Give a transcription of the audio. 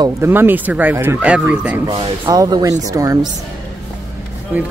Oh, the mummy survived through everything. All the windstorms. We've